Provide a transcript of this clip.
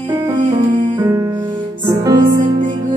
सो सतगुर।